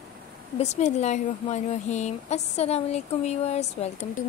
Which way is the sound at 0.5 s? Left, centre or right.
Left.